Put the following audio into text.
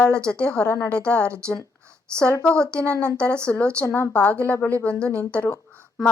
ಜೊತೆ ಹೊರನಡೆದ ಅರ್ಜುನ್. ಸ್ವಲ್ಪ ಹೊತ್ತಿನ ನಂತರ ಸುಲೋಚನಾ ಬಾಗಿಲ ಬಳಿ ಬಂದು ನಿಂತರು.